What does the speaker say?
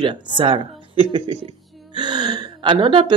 Zara. Another